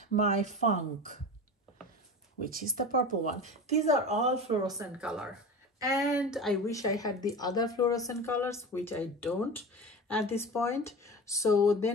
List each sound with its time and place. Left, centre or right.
0.2 s speech: right
2.4 s speech: right; by 6.8 s centre
6.8 s speech: centre